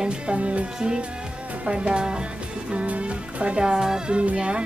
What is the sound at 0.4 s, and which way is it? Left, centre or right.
Music, right.